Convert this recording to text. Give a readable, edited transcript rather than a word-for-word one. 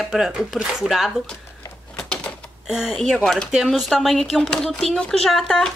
É para o perfurado. E agora temos também aqui um produtinho que já está.